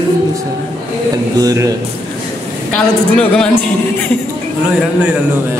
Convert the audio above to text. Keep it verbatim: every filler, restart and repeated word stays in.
गोरो। कालो थुतुनो भएको मान्छे। लो हेर, लो हेर, लो।